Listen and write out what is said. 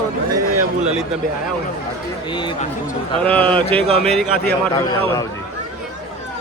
એ હું લલિત બે આયા હોય અને છેક અમેરિકાથી અમારે જોતા હોય.